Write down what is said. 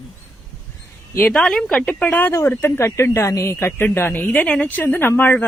எதாலையும் கட்டுப்படாத ஒருத்தன் கட்டுண்டானே கட்டுண்டானே. இதை நினைச்சு வந்து நம்மாழ்வார்.